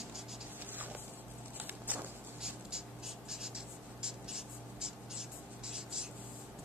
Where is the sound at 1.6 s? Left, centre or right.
Right.